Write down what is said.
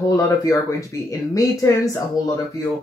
Whole lot of you are going to be in meetings. A whole lot of you